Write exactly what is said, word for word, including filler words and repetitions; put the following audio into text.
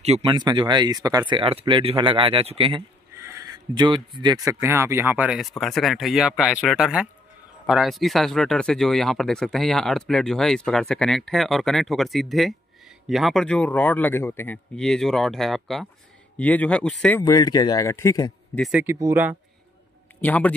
Equipments में जो है इस प्रकार से अर्थ प्लेट जो है लगाए जा चुके हैं, जो देख सकते हैं आप यहाँ पर इस प्रकार से कनेक्ट है। ये आपका आइसोलेटर है और इस आइसोलेटर से जो यहाँ पर देख सकते हैं यहाँ अर्थ प्लेट जो है इस प्रकार से कनेक्ट है और कनेक्ट होकर सीधे यहाँ पर जो रॉड लगे होते हैं, ये जो रॉड है आपका, ये जो है उससे वेल्ड किया जाएगा, ठीक है, जिससे कि पूरा यहाँ पर।